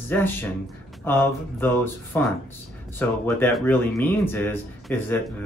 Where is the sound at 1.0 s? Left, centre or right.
Centre.